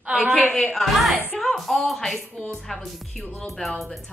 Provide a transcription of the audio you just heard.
AKA us. You know how all high schools have like a cute little bell that